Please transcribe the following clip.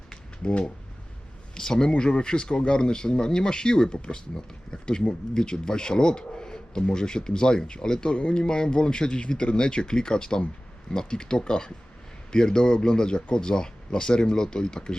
Bo samemu, żeby wszystko ogarnōńć, to niy ma siły po prostu na to. Jak ftoś mŏ, wiycie, 20 lŏt, to może sie tym zajōńć, ale to ôni majōm, wolōm siedzieć w internecie, klikać tam na TikTokach, pierdoły ôglōndać, jak kot za laserym lŏtŏ i take